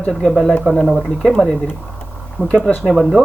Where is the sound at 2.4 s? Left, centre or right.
Left.